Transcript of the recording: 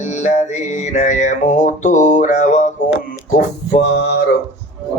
الذين يموتون وهم كفار.